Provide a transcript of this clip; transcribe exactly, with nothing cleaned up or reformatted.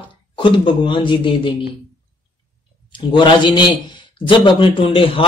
खुद भगवान जी दे देंगे। गोरा जी ने जब अपने टुंडे हाथ।